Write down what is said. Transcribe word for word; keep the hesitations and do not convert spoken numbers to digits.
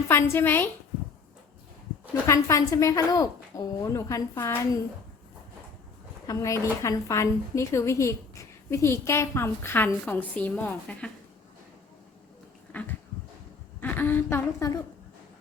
ฟันใช่ไหม หนูคันฟันใช่ไหมคะลูก โอ้ หนูคันฟัน ทำไงดีคันฟัน นี่คือวิธีวิธีแก้ความคันของสีหมอกนะคะ อ่ะ อ่ะอ่ะต่อลูกต่อลูก